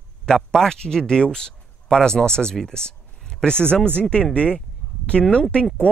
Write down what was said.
da parte de Deus para as nossas vidas. Precisamos entender que não tem como.